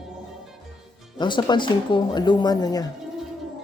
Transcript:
Tapos napansin ko, ang luma na niya.